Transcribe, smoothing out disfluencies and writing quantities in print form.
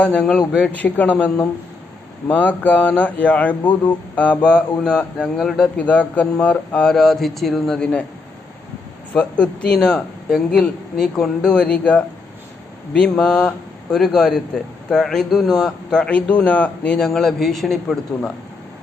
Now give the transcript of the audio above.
ഞങ്ങൾ ഉപേക്ഷിക്കണമെന്നും, മാ കാന യഅബുദു ആബാഉന ഞങ്ങളുടെ പിതാക്കന്മാർ ആരാധിച്ചിരുന്നതിനെ, ഫഅ്തിന എങ്കിൽ നീ കൊണ്ടുവരിക, ബിമാ ഒരു കാര്യത്തെ, തഇദുന നീ ഞങ്ങളെ ഭീഷണിപ്പെടുത്തുന്ന.